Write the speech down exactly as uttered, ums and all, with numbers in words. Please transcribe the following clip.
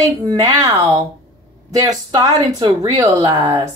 Think now they're starting to realize.